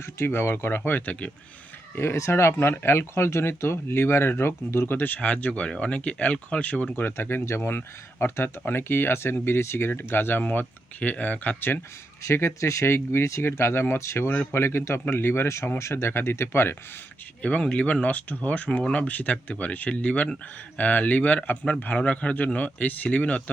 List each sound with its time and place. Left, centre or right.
0.0 s speech: left
2.1 s speech: left
4.9 s speech: left
6.9 s speech: left
7.8 s speech: left
10.4 s speech: left
12.2 s speech: left
17.4 s speech: left